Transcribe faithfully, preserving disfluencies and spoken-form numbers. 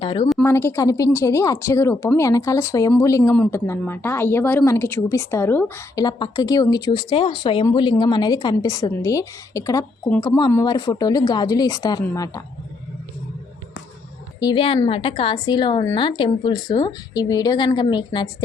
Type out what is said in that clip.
మనకి కనిపించేది అర్చక రూపం, వెనకాల స్వయంభూలింగం ఉంటుందన్నమాట. అయ్యవారు మనకి చూపిస్తారు. ఇలా పక్కకి వంగి చూస్తే స్వయంభూలింగం అనేది కనిపిస్తుంది. ఇక్కడ కుంకుమ, అమ్మవారి ఫోటోలు, గాజులు ఇస్తారనమాట. ఇవే అన్నమాట కాశీలో ఉన్న టెంపుల్స్. ఈ వీడియో కనుక మీకు నచ్చితే.